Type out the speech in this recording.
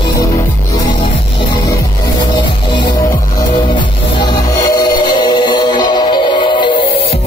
(no speech)